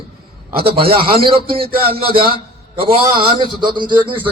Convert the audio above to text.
आता भैया, हा निरोप तुम्ही त्यांना द्या का बुवा आम्ही सुद्धा तुमचे एकनिष्ठ.